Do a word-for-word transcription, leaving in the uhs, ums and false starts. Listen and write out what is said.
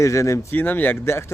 Зниженим цінам, як дехто.